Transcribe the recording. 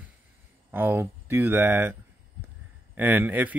I'll do that. And if